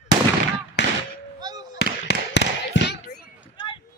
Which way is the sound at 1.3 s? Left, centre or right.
Centre.